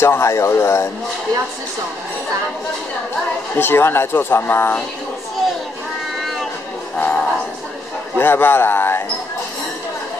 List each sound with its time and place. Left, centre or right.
0.0 s speech: left
3.5 s speech: left
7.0 s music: centre
8.2 s speech: left